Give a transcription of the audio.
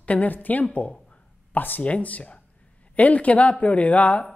Tener tiempo, paciencia. El que da prioridad